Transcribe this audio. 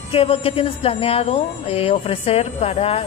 ¿Qué tienes planeado ofrecer para